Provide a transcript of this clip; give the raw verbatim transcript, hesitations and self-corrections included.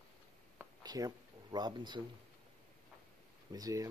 Camp Robinson Museum.